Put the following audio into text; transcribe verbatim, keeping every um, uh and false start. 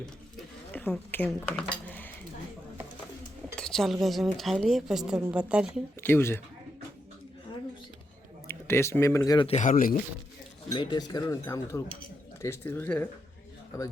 કેમ કરું? તો ચાલો ગાઈસ, અમે ખાઈ લઈએ, પછી તમને બતાવીએ. કેવું છે ટેસ્ટ? મેં પણ કર્યો તે સારું લાગ્યું. મેં ટેસ્ટ કર્યો ને તો આમ થોડુંક ટેસ્ટી તો છે. હવે.